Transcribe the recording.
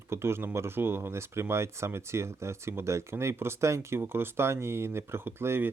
Потужну мережу вони сприймають саме ці модельки. Вони і простенькі в використанні, і неприхотливі.